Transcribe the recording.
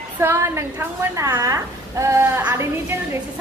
स' नोंथांमोना आदैनि चेनेलखौ एसे।